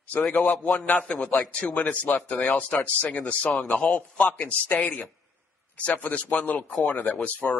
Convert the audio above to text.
So they go up 1-0 with like 2 minutes left, and they all start singing the song. The whole fucking stadium, except for this one little corner that was for